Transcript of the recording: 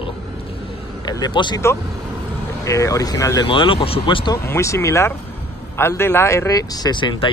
El depósito original del modelo, por supuesto, muy similar al de la R65.